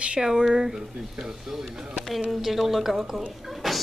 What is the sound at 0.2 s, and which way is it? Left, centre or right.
Speech, centre.